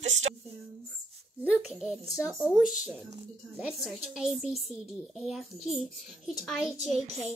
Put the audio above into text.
Look, it's the ocean. Let's search A, B, C, D, A, F, G, H, I, J, K,